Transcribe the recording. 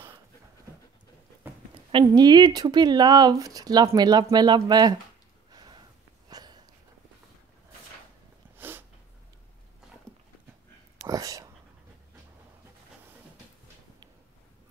I need to be loved. Love me, love me, love me.